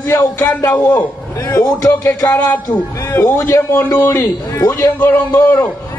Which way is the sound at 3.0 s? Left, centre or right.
Left.